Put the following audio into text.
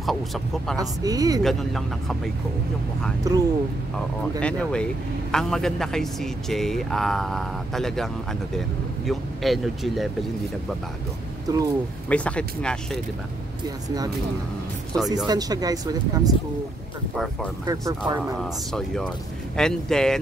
Kausap ko, parang As in. Ganun lang ng kamay ko, oh, yung mukha niya. True. Oo. Ang ganda. Anyway, ang maganda kay CJ, talagang ano din, yung energy level hindi nagbabago. True. May sakit nga siya, eh, di ba? Yes, sinabi niya. So, yun. Consistent siya, guys, when it comes to Performance. Her performance. So, yun. And then,